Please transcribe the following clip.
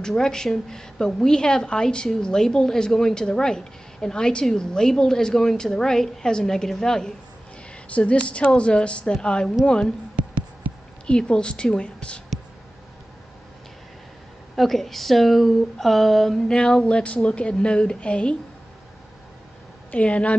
Direction, but we have I2 labeled as going to the right, and I2 labeled as going to the right has a negative value. So this tells us that I1 equals 2 amps. Okay, so now let's look at node A. And I'm